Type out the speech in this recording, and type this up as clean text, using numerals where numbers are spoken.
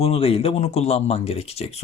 Bunu değil de bunu kullanman gerekecek.